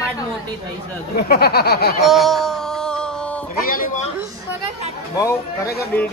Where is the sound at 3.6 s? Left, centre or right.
Left.